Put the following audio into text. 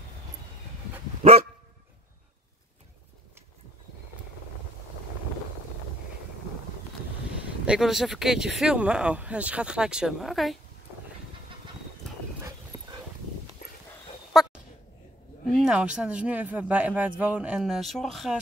Ik wil eens even een keertje filmen. Oh, ze gaat gelijk zwemmen. Oké. Pak. Nou, we staan dus nu even bij het woon- en zorgcentrum.